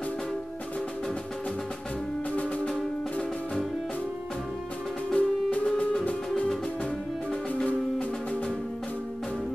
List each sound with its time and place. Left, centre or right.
2.3 s music: left
2.7 s music: centre
5.1 s music: left